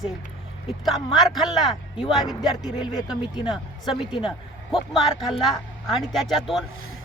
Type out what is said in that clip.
इतका मार खाल्ला युवा विद्यार्थी रेल्वे समितीनं खूप मार खाल्ला आणि त्याच्यातून.